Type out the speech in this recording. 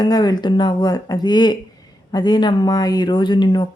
వెళ్తున్నావు. అదేనమ్మా ఈరోజు నిన్ను.